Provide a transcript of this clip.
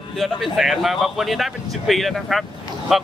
เดือนละเป็นแสนมาบางคนนี้ได้เป็น10 ปีแล้วนะครับบาง